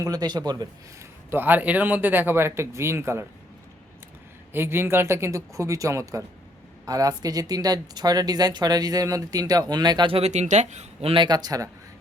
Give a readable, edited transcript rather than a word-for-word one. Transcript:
গুলোতে এসে পড়বেন। তো আর এটার মধ্যে দেখাবো একটা গ্রিন কালার। এই গ্রিন কালারটা কিন্তু খুবই চমৎকার। আর আজকে যে তিনটা ছয়টা ডিজাইন, ছয়টা ডিজাইনের মধ্যে তিনটা অন্যায় কাজ হবে, তিনটায় অন্যায় কাজ ছাড়া।